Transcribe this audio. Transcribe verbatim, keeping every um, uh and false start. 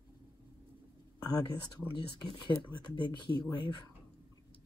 August we'll just get hit with a big heat wave.